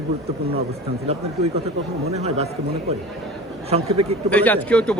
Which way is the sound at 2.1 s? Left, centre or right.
Right.